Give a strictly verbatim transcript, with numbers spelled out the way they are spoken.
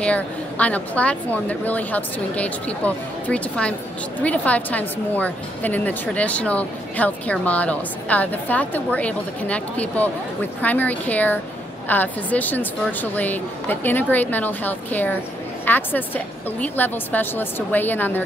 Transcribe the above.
Care on a platform that really helps to engage people three to five, three to five times more than in the traditional healthcare models. Uh, the fact that we're able to connect people with primary care, uh, physicians virtually that integrate mental health care, access to elite level specialists to weigh in on their